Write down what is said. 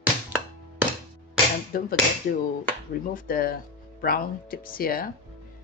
And don't forget to remove the brown tips here.